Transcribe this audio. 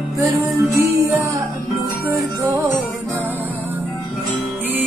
Pero el día no perdona.